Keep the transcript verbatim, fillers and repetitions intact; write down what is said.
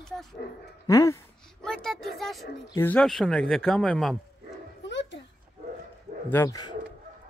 Hm? Moj tati izašao negde. Izašao negde, kamo je mama? Unutra. Dobro.